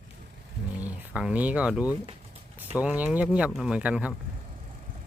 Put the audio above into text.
นี่ฝั่งนี้ก็ดู ทรงยังเงียบๆเหมือนกันครับ